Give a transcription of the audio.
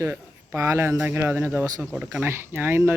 പാലോ എന്തെങ്കിലും അതിന് ദിവസം കൊടുക്കണേ. ഞാൻ ഇന്നൊരു.